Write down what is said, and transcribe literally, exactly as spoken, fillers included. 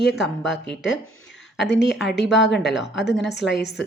കമ്പാക്കിയിട്ട് അതിന്റെ ഈ അടിഭാഗം ഉണ്ടല്ലോ, അതിങ്ങനെ സ്ലൈസ്.